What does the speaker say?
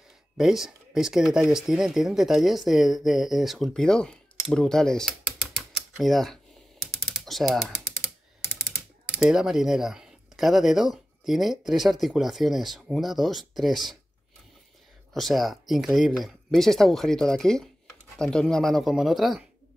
¿Veis? ¿Veis qué detalles tienen? Tienen detalles de esculpido brutales. Mirad. O sea, tela marinera. Cada dedo tiene tres articulaciones. Una, dos, tres. O sea, increíble. ¿Veis este agujerito de aquí? Tanto en una mano como en otra.